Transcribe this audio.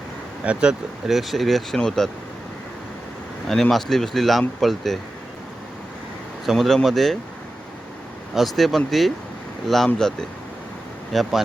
याच्यात रिॲक्शन होतात आणि मासली बिसली लांब पळते. समुद्रामध्ये असते पण ती लांब जाते या पाण्यात.